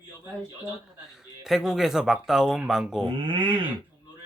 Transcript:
맛있어. 태국에서 막 따온 망고.